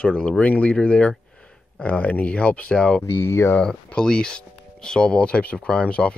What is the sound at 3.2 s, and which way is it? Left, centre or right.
Speech, left.